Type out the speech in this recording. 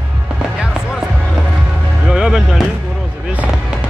Geras oras. Jo, bent nelink, kurva, zabis.